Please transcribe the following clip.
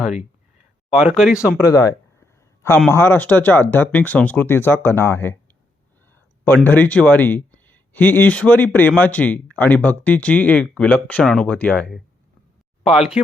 हरी. वारकरी संप्रदाय हा महाराष्ट्राच्या आध्यात्मिक संस्कृतीचा कणा आहे. पंढरीची वारी ही ईश्वरी प्रेमाची आणि भक्तीची एक विलक्षण अनुभूती आहे. पालखी.